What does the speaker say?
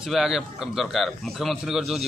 ଆଗେ ଦରକାର। ମୁଖ୍ୟମନ୍ତ୍ରୀଙ୍କର ଯେଉଁ।